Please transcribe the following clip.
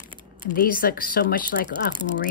And these look so much like aquamarine.